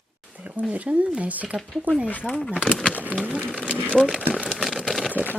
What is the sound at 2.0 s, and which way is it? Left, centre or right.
Speech, left.